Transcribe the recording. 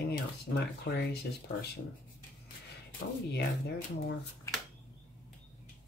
Else? My Aquarius person. Oh yeah, there's more.